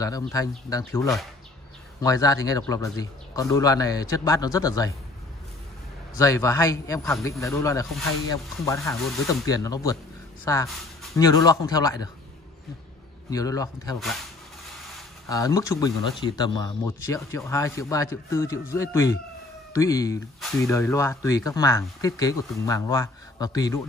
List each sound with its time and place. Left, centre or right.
0.2 s speech: centre
6.1 s speech: centre
13.3 s speech: centre
15.2 s speech: centre